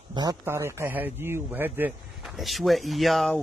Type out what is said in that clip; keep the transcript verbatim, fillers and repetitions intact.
بهذه الطريقة هذه وبهذه العشوائية.